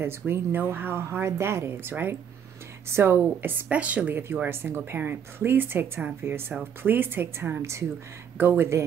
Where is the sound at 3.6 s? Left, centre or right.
Centre.